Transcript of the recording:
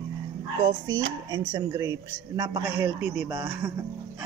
Coffee and some grapes. Napaka-healthy, di ba?